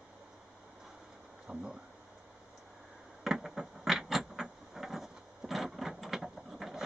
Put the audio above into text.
I'm not.